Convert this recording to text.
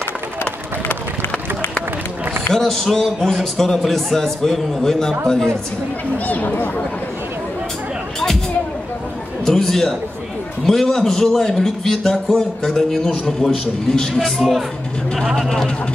Хорошо, будем скоро плясать, вы нам поверьте. Друзья, мы вам желаем любви такой, когда не нужно больше лишних слов.